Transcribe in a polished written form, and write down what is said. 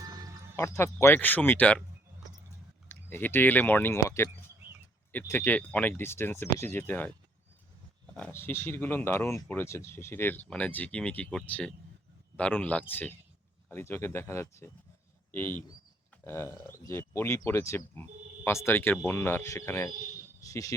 অর্থাৎ কয়েকশো মিটার হেঁটে এলে মর্নিং ওয়াকের এর থেকে অনেক ডিস্টেন্সে বেশি যেতে হয়। শিশিরগুলো দারুণ পড়েছে, শিশিরের মানে ঝিকিমিকি করছে, দারুণ লাগছে, খালি চোখে দেখা যাচ্ছে। এই যে পলি পড়েছে 5 তারিখের বন্যার, সেখানে শিশির।